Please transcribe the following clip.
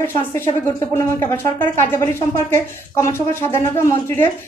সংস্থা হিসেবে গুরুত্বপূর্ণ ভূমিকা পালন। সরকারের কার্যাবলী সম্পর্কে কমিশন সাধারণত মন্ত্রীদের।